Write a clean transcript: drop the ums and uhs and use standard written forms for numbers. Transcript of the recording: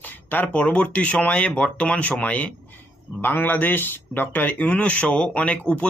তার পরবর্তী সময়ে, বর্তমান সময়ে বাংলাদেশ ডক্টর ইউনূস সহ অনেক।